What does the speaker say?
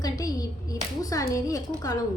ఎందుకంటే ఈ పూస అనేది ఎక్కువ కాలం.